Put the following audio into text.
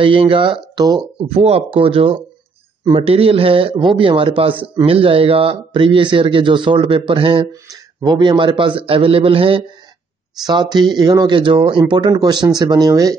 चाहिएगा तो वो आपको जो मटेरियल है वो भी हमारे पास मिल जाएगा। प्रीवियस ईयर के जो सोल्ड पेपर हैं वो भी हमारे पास अवेलेबल हैं। साथ ही इग्नू के जो इम्पोर्टेंट क्वेश्चन से बने हुए।